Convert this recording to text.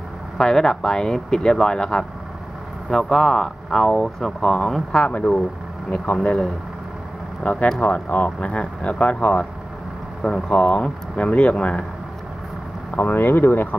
ไฟก็ดับไปนี่ปิดเรียบร้อยแล้วครับ เราก็เอาส่วนของภาพมาดูในคอมได้เลย เราแค่ถอดออกนะฮะ แล้วก็ถอดส่วนของ memory ออกมา เอา memory ไปดูในคอม